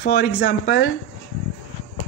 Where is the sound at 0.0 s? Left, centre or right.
Left.